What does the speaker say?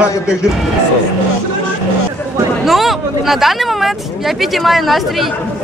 Ну, на даний момент я підіймаю настрій.